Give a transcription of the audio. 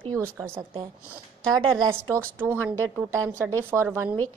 Use कर सकते हैं। थर्ड है Rhus tox 200 2 times a day for 1 week।